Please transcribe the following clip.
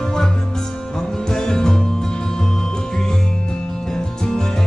Weapons on their own. Agree.